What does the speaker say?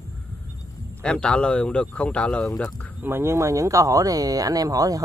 Em trả lời cũng được, không trả lời cũng được. Mà nhưng mà những câu hỏi này anh em hỏi.